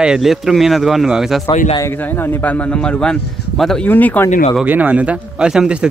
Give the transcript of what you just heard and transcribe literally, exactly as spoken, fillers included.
दाइहरूले यत्रो मिहिनेत गर्नुभएको छ, सही लागेको छ होइन। नेपालमा नम्बर वान मतलब युनिक कन्टेन्ट भएको हो कि होइन भन्नु त, अहिलेसम्म त्यस्तो।